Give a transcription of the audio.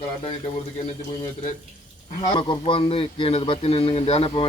ಅಡ್ಡನಿಟ್ಟ ಬುರ್ದು ಕೆನ್ನಚ್ಚಿ ಭೂಮಿ ಹತ್ರ ಕೊರ್ಪಂದು ಕೇನದು ಬತ್ತಿನ ಧ್ಯಾನಪ್ಪ.